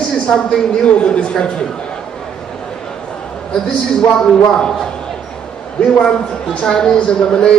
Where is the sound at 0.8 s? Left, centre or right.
Left.